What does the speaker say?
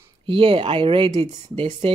Yeah, I read it. They said.